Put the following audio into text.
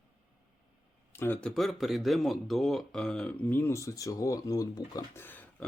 Тепер перейдемо до мінусу цього ноутбука.